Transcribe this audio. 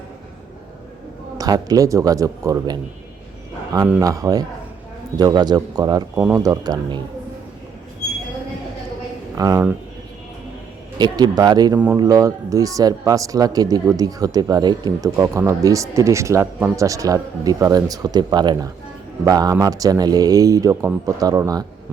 থাকলে যোগাযোগ করবেন, আর না হয় যোগাযোগ করার কোনো দরকার নেই। কারণ একটি বাড়ির মূল্য 2, 4, 5 লাখ এদিক ওদিক হতে পারে, কিন্তু কখনো 20, 30 লাখ, 50 লাখ ডিফারেন্স হতে পারে না। বা আমার চ্যানেলে এই রকম প্রতারণা।